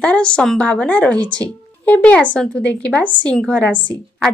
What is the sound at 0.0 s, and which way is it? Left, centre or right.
Speech, centre.